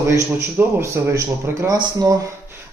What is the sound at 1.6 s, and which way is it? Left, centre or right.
Speech, right.